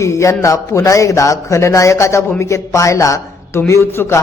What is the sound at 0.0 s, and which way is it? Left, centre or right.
Speech, left.